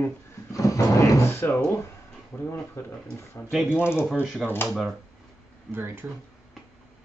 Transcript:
Okay, so what do we want to put up in front? Dave, you want to go first? You got to roll better. Very true.